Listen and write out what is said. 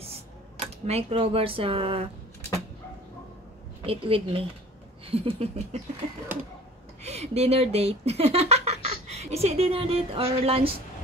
Mike Roberts eat with me. Dinner date. Is it dinner date or lunch?